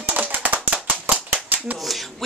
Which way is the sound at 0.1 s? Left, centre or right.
Right.